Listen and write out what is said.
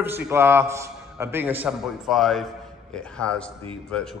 Privacy glass, and being a 7.5, it has the virtual